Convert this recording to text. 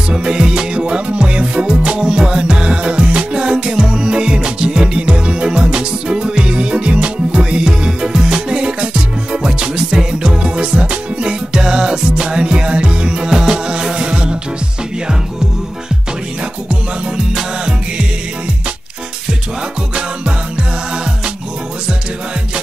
Someye wammwe nfuuka omwana nange munneeno gyendi ne ŋŋuma ng'essuubi lindi mu ggwe, naye kati wakyusa endowooza, nedda sitaani alimba. Ebintu si byangu, olina kuguma munnange. Ffe twakugambanga ng'owoza tebanja.